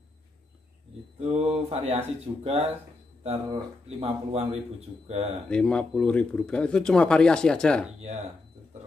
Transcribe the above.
Itu variasi juga sekitar 50-an ribu juga. 50.000 rupiah. Itu cuma variasi aja. Iya, itu.